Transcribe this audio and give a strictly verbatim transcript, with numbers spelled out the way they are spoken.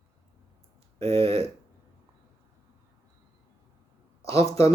E, haftanın